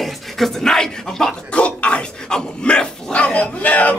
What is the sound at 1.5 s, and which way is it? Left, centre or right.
Speech, centre.